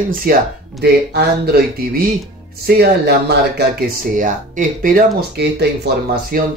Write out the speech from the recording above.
De Android TV, sea la marca que sea. Esperamos que esta información